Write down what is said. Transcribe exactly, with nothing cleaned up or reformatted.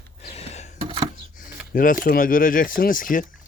Biraz sonra göreceksiniz ki.